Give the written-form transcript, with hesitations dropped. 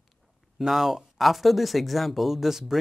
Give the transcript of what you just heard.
Now, after this example, this brings